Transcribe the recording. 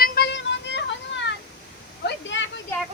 বজরংবলীর মন্দির হনুমান। ওই দেখ, ওই দেখ।